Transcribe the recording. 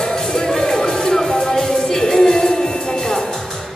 すごいなんかこっちも頑張れるし、なんか。